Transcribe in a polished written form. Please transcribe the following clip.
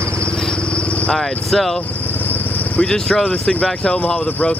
We just drove this thing back to Omaha with a broke